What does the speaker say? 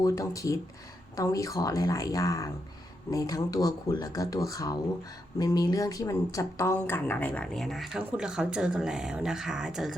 ดต้องคิด ต้องวิเคราะห์หลาย ๆ อย่าง ในทั้งตัวคุณแล้วก็ตัวเขา มันมีเรื่องที่มันจับต้องกันอะไรแบบนี้นะ ทั้งคุณและเขาเจอกันแล้วนะคะ เจอ